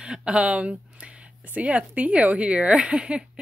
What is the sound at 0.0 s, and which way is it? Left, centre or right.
A woman's voice, centre.